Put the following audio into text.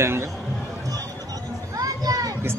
जाएंगे। किस।